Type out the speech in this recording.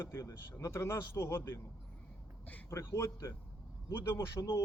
Святилище на 13 годину. Приходьте, будемо шановувати.